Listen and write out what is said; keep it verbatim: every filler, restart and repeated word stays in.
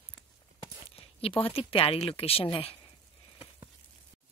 ये बहुत ही प्यारी लोकेशन है।